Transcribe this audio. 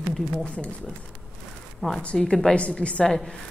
You can do more things with. Right, so you can basically say,